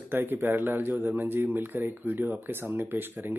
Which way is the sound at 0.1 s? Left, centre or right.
Right.